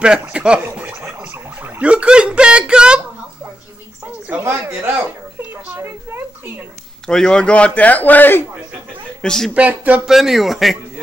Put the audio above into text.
Back up. You couldn't back up? Come on, get out. Oh, you want to go out that way? And she backed up anyway.